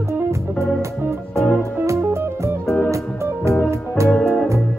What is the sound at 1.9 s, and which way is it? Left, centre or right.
Music, right.